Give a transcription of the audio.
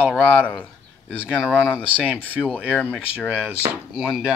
Colorado is going to run on the same fuel air mixture as one down.